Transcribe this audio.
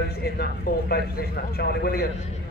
In that fourth place position, that's Charlie Williams.